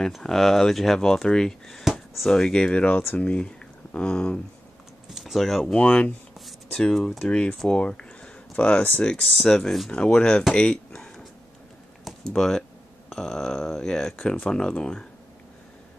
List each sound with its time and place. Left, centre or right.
0.0 s speech: centre
5.1 s speech: centre
5.8 s speech: left
6.7 s speech: centre
7.2 s speech: left
9.1 s speech: centre
10.5 s a sound: centre
12.3 s speech: centre